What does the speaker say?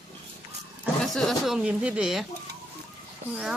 ซื้ออมยิ้มที่ดี แล้ว